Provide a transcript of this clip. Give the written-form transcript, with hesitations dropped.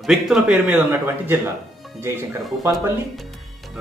వ్యక్తుల పేరు మీద ఉన్నటువంటి జిల్లాలు జయశంకర్ భూపాలపల్లి,